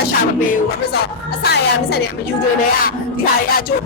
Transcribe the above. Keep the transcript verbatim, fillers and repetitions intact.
ရှာမပေးဘူး။ဘာဖြစ်လို့ဆိုတော့အစရမစံနေမယူခင်တည်းကဒီဟာတွေကကြို။